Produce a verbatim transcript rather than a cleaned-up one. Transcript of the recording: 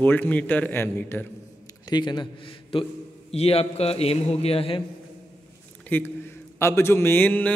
Volt meter, ammeter, ठीक है ना। तो ये आपका एम हो गया है, ठीक। अब जो मेन।